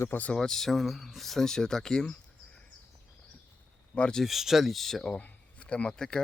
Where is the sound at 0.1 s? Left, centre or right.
Left.